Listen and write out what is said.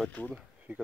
Tudo, fica.